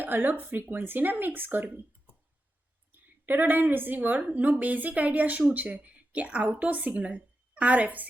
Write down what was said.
અલગ ફ્રીક્વન્સીને મિક્સ કરવી. ટેરોડાઇન રિસીવરનો basic idea શું છે કે આવતો સિગ્નલ આરએફસી.